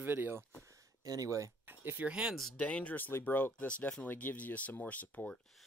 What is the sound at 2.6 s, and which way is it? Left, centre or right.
Speech, left.